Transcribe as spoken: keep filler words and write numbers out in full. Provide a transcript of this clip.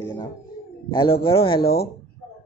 जनाब। हेलो करो, हेलो।